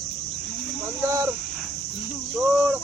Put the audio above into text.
15, 16.